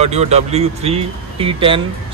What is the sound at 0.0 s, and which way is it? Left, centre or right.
Speech, centre.